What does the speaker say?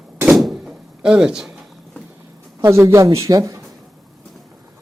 Evet. Hazır gelmişken.